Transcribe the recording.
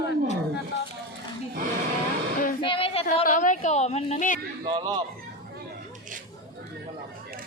แม่ไม่ stop ไว้ก่อนมัน รอรอบ